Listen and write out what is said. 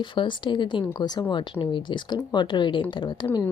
first అయితే దీనికోసం వాటర్ని వేడి చేసుకొని, వాటర్ వేడైన తర్వాత మిల్